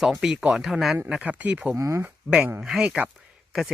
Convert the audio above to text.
2 ปีก่อนเท่านั้นนะครับที่ผมแบ่งให้กับเกษ